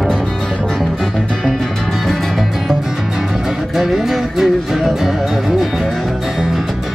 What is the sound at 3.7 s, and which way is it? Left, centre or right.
Music, centre.